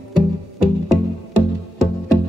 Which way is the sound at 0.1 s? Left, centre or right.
Right.